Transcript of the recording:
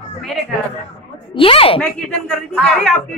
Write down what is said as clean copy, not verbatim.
मेरे घर ये मैं कीर्तन कर रही थी, कह रही आप।